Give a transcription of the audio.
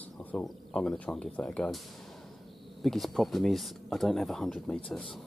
I thought I'm going to try and give that a go. Biggest problem is I don't have 100 metres.